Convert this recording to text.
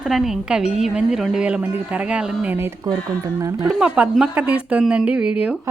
ఇంకా 1000 మంది 2000 మందికి పెరగాలని నేనైతే కోరుకుంటున్నాను. ఇప్పుడు మా పద్మక్క తీస్తుందండి వీడియో.